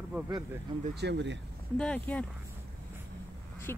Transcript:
Iarbă verde, în decembrie. Da, chiar. Și